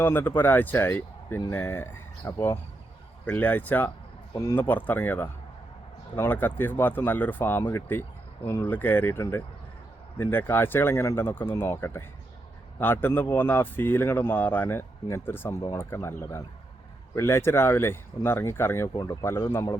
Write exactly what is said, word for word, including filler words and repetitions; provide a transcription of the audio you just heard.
വന്നിട്ട് ഇപ്പോൾ ഒരാഴ്ചയായി. പിന്നെ അപ്പോൾ വെള്ളിയാഴ്ച ഒന്ന് പുറത്തിറങ്ങിയതാണ്. നമ്മളെ ഖത്തീഫ് ഭാഗത്ത് നല്ലൊരു ഫാം കിട്ടി, ഒന്നുള്ളിൽ കയറിയിട്ടുണ്ട്. ഇതിന്റെ കാഴ്ചകൾ എങ്ങനെയുണ്ടെന്നൊക്കെ ഒന്ന് നോക്കട്ടെ. നാട്ടിൽ നിന്ന് പോകുന്ന ആ ഫീലിങ്ങോട്ട് മാറാൻ ഇങ്ങനത്തെ ഒരു സംഭവങ്ങളൊക്കെ നല്ലതാണ്. വെള്ളിയാഴ്ച രാവിലെ ഒന്ന് ഇറങ്ങി കറങ്ങി നോക്കുന്നുണ്ട്. പലതും നമ്മൾ.